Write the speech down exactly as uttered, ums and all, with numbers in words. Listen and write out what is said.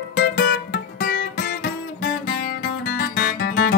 (no speech)